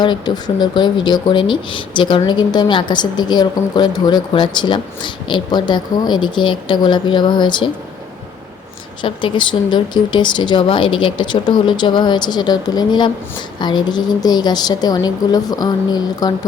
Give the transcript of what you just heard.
একটু সুন্দর করে ভিডিও করে নিই, যে কারণে কিন্তু আমি আকাশের দিকে এরকম করে ধরে ঘোরাচ্ছিলাম। এরপর দেখো এদিকে একটা গোলাপি জবা হয়েছে, সব থেকে সুন্দর কিউটেস্ট জবা। এদিকে একটা ছোট হলুদ জবা হয়েছে, সেটাও তুলে নিলাম। আর এদিকে কিন্তু এই গাছটাতে অনেকগুলো নীলকণ্ঠ।